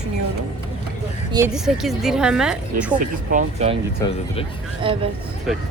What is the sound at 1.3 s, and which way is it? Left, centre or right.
Speech, centre.